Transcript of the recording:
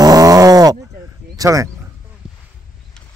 창해.